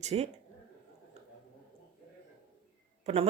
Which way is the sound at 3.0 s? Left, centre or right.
Centre.